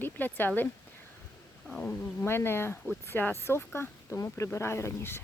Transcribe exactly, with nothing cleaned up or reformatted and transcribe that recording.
Ліпляться, але в мене оця совка, тому прибираю раніше.